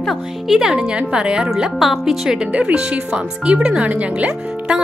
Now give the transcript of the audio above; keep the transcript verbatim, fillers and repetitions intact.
കേട്ടോ. ഇതാണ് ഞാൻ പറയാറുള്ള പാപ്പിച്ചേട്ടന്റെ ഋഷി ഫാംസ്. ഇവിടെ നിന്നാണ് ഞങ്ങൾ.